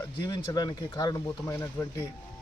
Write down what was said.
జీవించడానికి కారణభూతమైనటువంటి.